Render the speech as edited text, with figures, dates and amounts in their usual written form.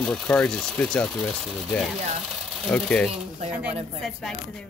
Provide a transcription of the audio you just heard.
Number of cards, it spits out the rest of the deck. Yeah. In Okay. And between player one and player then sets back two. to their.